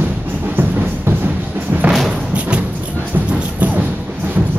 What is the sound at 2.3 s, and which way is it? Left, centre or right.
Music, right.